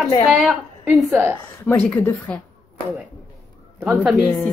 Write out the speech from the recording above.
Frères, une sœur. Moi, j'ai que deux frères. Ouais. Grande famille ici.